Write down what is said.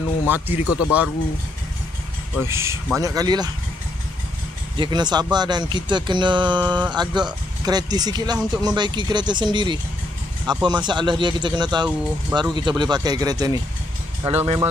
Mati di Kota Baru. Uish, banyak kali lah. Dia kena sabar dan kita kena agak kreatif sikit lah untuk membaiki kereta sendiri. Apa masalah dia kita kena tahu, baru kita boleh pakai kereta ni. Kalau memang